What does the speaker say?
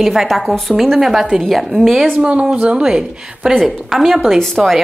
Ele vai estar consumindo minha bateria, mesmo eu não usando ele. Por exemplo, a minha Play Store.